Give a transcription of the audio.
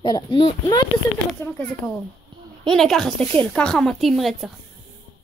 יאללה, נו, מה אתה שם את המצלמה כזה קרוב? הנה, ככה, תסתכל, ככה מתאים רצח.